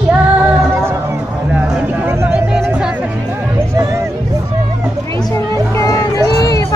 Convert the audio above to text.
Hindi ko makita yung nagsasalita. Raise your hand ka. Dali.